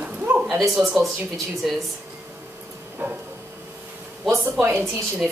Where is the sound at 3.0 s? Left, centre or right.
Right.